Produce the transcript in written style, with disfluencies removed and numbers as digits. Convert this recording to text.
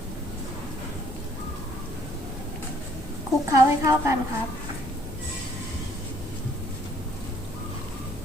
คลุกเคล้าให้เข้ากันครับ